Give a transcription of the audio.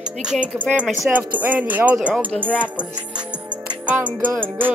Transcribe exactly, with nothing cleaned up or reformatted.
You can't compare myself to any other of the rappers. I'm good, good.